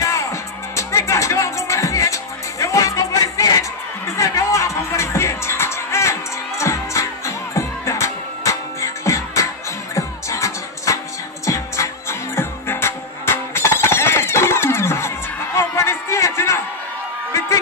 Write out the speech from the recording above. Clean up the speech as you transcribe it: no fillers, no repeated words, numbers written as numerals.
Because you want to come on the stage. You want to come on the stage. You said you want to come on the stage. Hey. Hey. Come on the stage, you know. Me think.